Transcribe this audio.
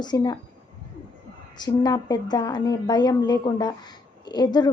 చూసిన చిన్న పెద్ద అనే భయం లేకుండా ఎదురు.